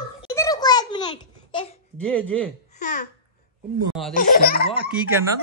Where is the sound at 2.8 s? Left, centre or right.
Left.